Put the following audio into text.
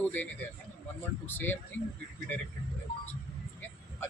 ಏನಿದೆ ಅಲ್ಲ, 112, same thing will be directed to.